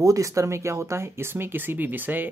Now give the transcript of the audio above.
बोध स्तर में क्या होता है, इसमें किसी भी विषय